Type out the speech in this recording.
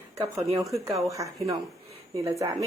กับข้าวเหนียวคือเก่าค่ะ พี่น้อง นี่ละจ้ะ